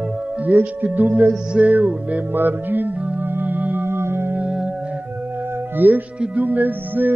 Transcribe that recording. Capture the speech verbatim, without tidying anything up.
Ești Dumnezeu nemărginit, ești Dumnezeu.